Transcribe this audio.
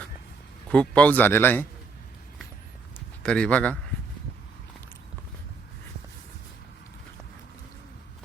खूप पाऊस झालेला आहे. तरी बघा.